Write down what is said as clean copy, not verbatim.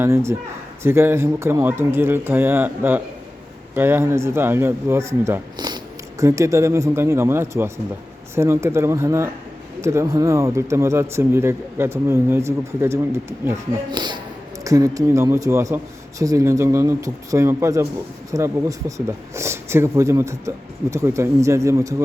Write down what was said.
아닌지, 제가 행복하려면 어떤 길을 가야 하는지도 알려주었습니다. 그 깨달음의 순간이 너무나 좋았습니다. 새로운 깨달음 하나 얻을 때마다 제 미래가 점점 명료해지고 밝아지는 느낌이었습니다. 그 느낌이 너무 좋아서 최소 1년 정도는 독서에만 빠져 살아보고 싶었습니다. 제가 보지 못하고 있던, 인지하지 못하고.